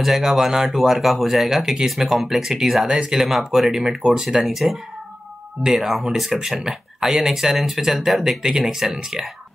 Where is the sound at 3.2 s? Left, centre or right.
Centre.